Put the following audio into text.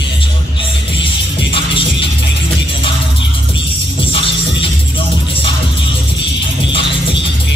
I said peace in the industry. I do it alone. I'm a beast, you was such a sleep. You don't want to smoke, you a flea. I'm reality.